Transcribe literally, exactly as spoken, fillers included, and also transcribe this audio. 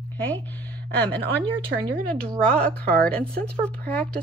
Okay, um, and on your turn, you're gonna draw a card. And since we're practicing